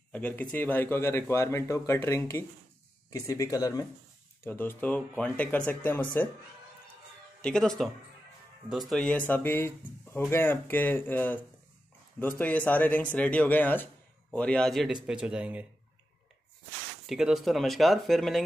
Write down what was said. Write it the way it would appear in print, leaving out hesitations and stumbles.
अगर किसी भाई को अगर रिक्वायरमेंट हो कट रिंग की किसी भी कलर में तो दोस्तों कांटेक्ट कर सकते हैं मुझसे। ठीक है दोस्तों ये सभी हो गए आपके दोस्तों ये सारे रिंग्स रेडी हो गए आज, और ये आज ये डिस्पैच हो जाएंगे। ठीक है दोस्तों, नमस्कार, फिर मिलेंगे।